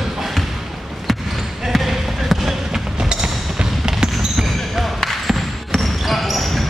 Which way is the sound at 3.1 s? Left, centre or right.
Right.